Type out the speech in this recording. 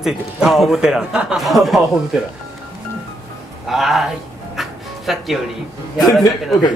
ついてる。タワーオブテラー。タワーオブテラー。あー、さっきより柔らかくなった。